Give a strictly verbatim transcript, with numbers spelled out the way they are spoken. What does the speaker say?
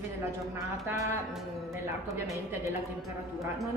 Della giornata, nell'arco ovviamente della temperatura. Non